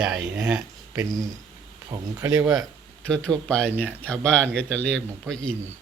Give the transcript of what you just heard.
ญ่นะฮะเป็น ผงเขาเรียกว่าทั่วๆไปเนี่ยชาวบ้านก็จะเรียกหลวงพ่ออิน